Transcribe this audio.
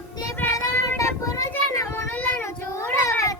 ప్రదాట పురజన మునులను చూడవచ్చు.